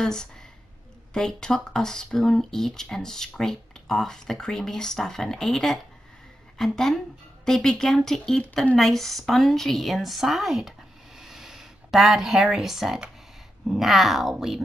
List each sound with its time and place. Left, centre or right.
0.0 s a woman's voice: centre
11.1 s a sound: centre
13.7 s a woman's voice: centre